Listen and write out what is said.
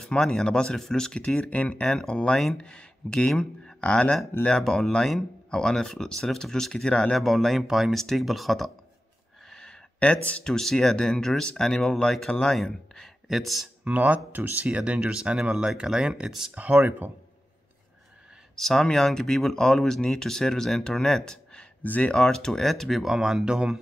Money، أنا بصرف فلوس كتير، in an online game، على لعبة أونلاين، أو أنا صرفت فلوس كتير على لعبة أونلاين، by mistake، بالخطأ. It's to see a dangerous animal like a lion. It's not to see a dangerous animal like a lion. It's horrible. Some young people always need to surf the internet. They are to it، بيبقى عندهم.